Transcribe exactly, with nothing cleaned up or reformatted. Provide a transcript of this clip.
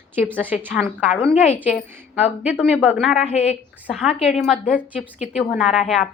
Chips असे छान काढून घ्यायचे. अगदी तुम्ही बघणार आहे, एक सहा केळीमध्येच चिप्स किती होणार आहे.